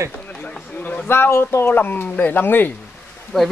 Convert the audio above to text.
Ra ô tô để làm nghỉ.